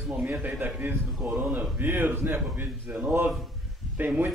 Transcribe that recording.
Momento aí da crise do coronavírus, né, Covid-19, tem muita